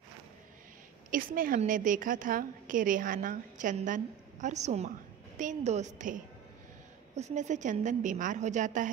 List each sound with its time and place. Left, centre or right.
1.1 s a woman's voice: right